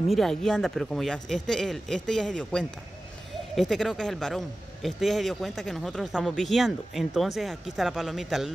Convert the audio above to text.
Mira, allí anda, pero como ya, este ya se dio cuenta. Este creo que es el varón. Este ya se dio cuenta que nosotros estamos vigiando. Entonces aquí está la palomita.